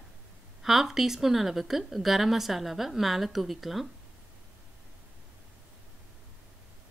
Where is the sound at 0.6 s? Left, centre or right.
Centre.